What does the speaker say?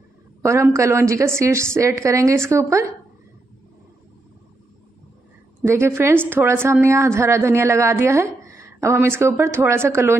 और हम कलौंजी का सीड्स ऐड करेंगे इसके ऊपर। देखिए फ्रेंड्स, थोड़ा सा हमने यहाँ हरा धनिया लगा दिया है। अब हम इसके ऊपर थोड़ा सा कलौंजी।